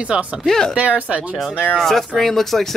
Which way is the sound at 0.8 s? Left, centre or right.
Right.